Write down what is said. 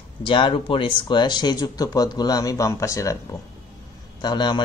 যার উপর স্কোয়ার সেই যুক্ত পদগুলো আমি বাম পাশে রাখবো। তাহলে আমার